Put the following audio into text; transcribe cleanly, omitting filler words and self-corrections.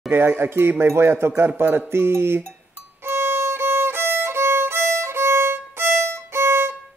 Ok, aquí me voy a tocar para ti.